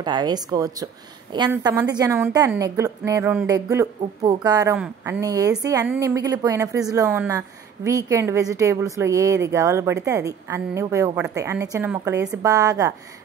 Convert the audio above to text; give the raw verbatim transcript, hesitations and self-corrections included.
వేసుకోవచ్చు. ఎంతమంది జనం ఉంటే అన్ని ఎగ్గులు. నేను రెండు ఎగ్గులు ఉప్పు కారం అన్నీ వేసి అన్నీ మిగిలిపోయిన ఫ్రిడ్జ్లో ఉన్న వీకెండ్ వెజిటేబుల్స్లో ఏది కావాలి పడితే అది అన్నీ ఉపయోగపడతాయి. అన్ని చిన్న ముక్కలు వేసి బాగా.